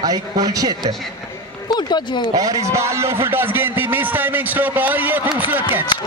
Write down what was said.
आई कोलशेत। और इस बार लो full toss गेंद थी, miss timing stroke और ये खूबसूरत कैच।